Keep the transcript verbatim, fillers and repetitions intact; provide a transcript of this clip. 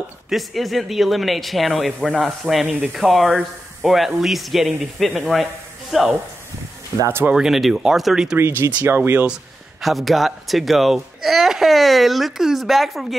This isn't the Eliminate channel if we're not slamming the cars or at least getting the fitment right. So that's what we're gonna do. R thirty-three G T R wheels have got to go. Hey, look who's back from